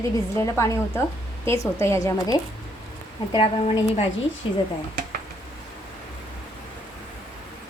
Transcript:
भिजलेलं पाणी होतं तेच होतं ह्याच्यामध्ये आणि त्याप्रमाणे ही भाजी शिजत आहे.